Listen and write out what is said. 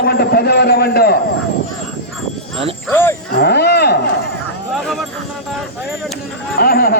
Round 10వ round. ఆహా.